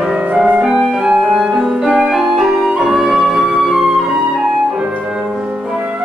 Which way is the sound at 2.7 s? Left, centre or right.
Centre.